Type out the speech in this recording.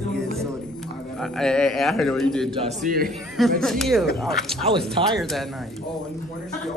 I heard what you did, Jasir. Chill. I was tired that night.